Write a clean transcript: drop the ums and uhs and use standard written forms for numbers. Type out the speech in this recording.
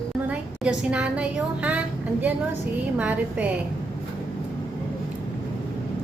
Ano, Nay? Diyan si nanay, oh, ha? Andiyan, oh, si Marife.